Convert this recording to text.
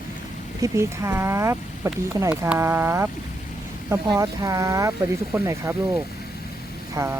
พี่พีทครับสวัสดีกันหน่อยครับ น้องพอสครับสวัสดีทุกคนหน่อยครับลูก ครับ